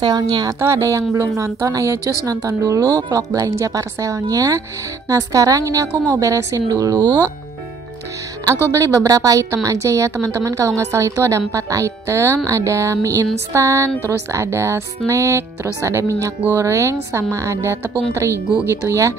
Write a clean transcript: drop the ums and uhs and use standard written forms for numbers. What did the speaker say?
Parselnya, atau ada yang belum nonton, ayo cus nonton dulu vlog belanja parselnya. Nah sekarang ini aku mau beresin dulu. Aku beli beberapa item aja ya teman-teman. Kalau nggak salah itu ada 4 item. Ada mie instan, terus ada snack, terus ada minyak goreng, sama ada tepung terigu gitu ya.